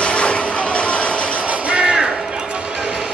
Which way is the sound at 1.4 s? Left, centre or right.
Right.